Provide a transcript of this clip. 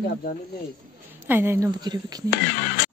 Айна ино бигири бикунем.